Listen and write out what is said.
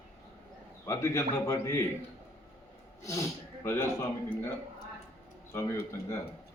Bharatiya Janata party ప్రజాస్వామికంగా, స్వామ్యయుతంగా.